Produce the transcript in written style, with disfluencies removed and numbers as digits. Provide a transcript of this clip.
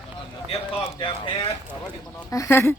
เตรียมพร้อมแจมแพ้